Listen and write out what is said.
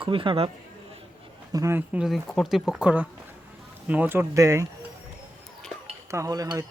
খুবই খারাপ। এখানে যদি কর্তৃপক্ষরা নজর দেয় তাহলে হয়তো।